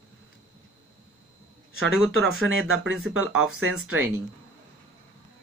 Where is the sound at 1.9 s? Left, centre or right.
Centre.